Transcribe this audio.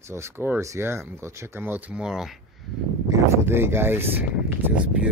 So Scores, yeah, I'm gonna check them out tomorrow. Beautiful day, guys. Just beautiful.